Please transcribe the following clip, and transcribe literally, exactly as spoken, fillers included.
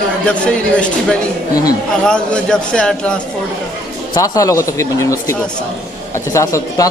जब से यूनिवर्सिटी बनी, आगाज़ हुआ जब से आया ट्रांसपोर्ट का। सात साल हो गए तकरीबन यूनिवर्सिटी को। अच्छा, सात साल।